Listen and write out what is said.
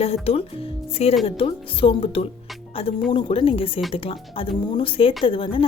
மிளகுத்தூள், சீரகத்தூள், சோம்புத்தூள், அது மூணும் கூட நீங்கள் சேர்த்துக்கலாம். அது மூணும் சேர்த்தது வந்து நான்